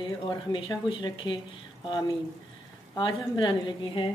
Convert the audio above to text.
और हमेशा खुश रखे, आमीन। आज हम बनाने लगे हैं।